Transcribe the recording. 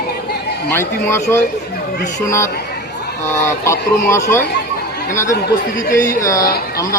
মাইতি মহাশয়, বিশ্বনাথ পাত্র মহাশয়, এনাদের উপস্থিতিতেই আমরা।